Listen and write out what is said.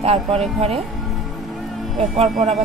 তারপরে ঘরে পরপর আবার।